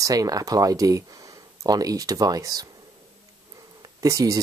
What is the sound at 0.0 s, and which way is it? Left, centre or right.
Speech, right.